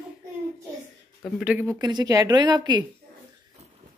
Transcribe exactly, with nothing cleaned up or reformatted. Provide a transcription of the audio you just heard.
Computer की book के नीचे क्या है ड्राइंग आपकी?